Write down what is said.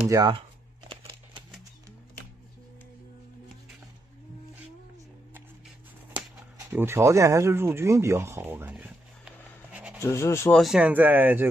家。有条件还是入军比较好，我感觉。只是说现在这。